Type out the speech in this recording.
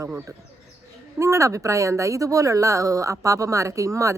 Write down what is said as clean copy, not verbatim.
അങ്ങോട്ട്. നിങ്ങളുടെ അഭിപ്രായം എന്താ? ഇതുപോലുള്ള അപ്പാപ്പന്മാരൊക്കെ ഇമ്മാതിരി.